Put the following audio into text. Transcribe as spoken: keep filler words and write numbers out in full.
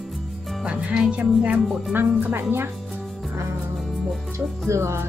Khoảng hai trăm gam bột năng các bạn nhé. À, một chút dừa.